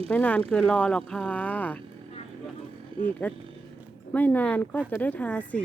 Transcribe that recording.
ไม่นานเกินรอหรอกค่ะ อีก ไม่นานก็จะได้ทาสี